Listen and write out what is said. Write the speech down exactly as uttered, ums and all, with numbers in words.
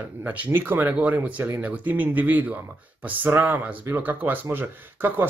Znači, nikome ne govorim u cjelini, nego tim individuama. Pa sram vas bilo, kako vas može, kako vas